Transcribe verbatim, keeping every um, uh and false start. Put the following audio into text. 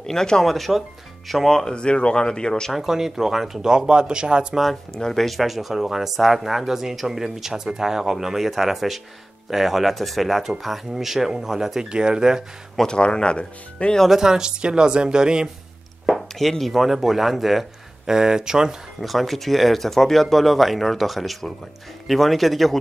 اینا که آماده شد، شما زیر روغن رو دیگه روشن کنید. روغنتون داغ باید باشه حتما. اینا رو به هیچ وجه داخل روغن سرد نندازین، چون می‌ره میچسبه ته قابلمه، یه طرفش حالت flat و پهن می‌شه، اون حالت گرد متقارن نداره. این حالا تنها چیزی که لازم داریم یه لیوان بلنده، چون می‌خوایم که توی ارتفاع بیاد بالا و اینا رو داخلش فرو کنیم. لیوانی که دیگه.